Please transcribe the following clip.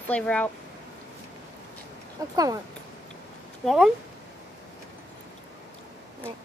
Flavor out. Oh, come on. Want one?